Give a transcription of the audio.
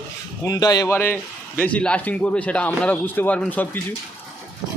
কোনটা এবারে বেশি লাস্টিং করবে সেটা আপনারা বুঝতে পারবেন সব কিছু।